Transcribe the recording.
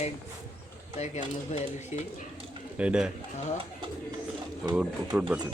তাই কেমন হয়ে গেছি। এইটা। হ্যাঁ। উপর।